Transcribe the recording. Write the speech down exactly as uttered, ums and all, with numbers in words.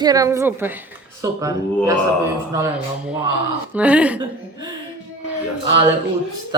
Otwieram zupę. Super. Ja sobie już nalewam. Wow. Ale uczta.